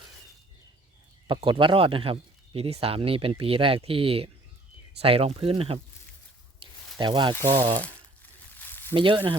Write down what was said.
ปรากฏว่ารอดนะครับ ปีที่3นี่เป็นปีแรกที่ ใส่รองพื้นนะครับ แต่ว่าก็ ไม่เยอะนะครับ